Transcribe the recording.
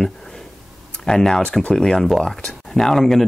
And now it's completely unblocked. Now what I'm going to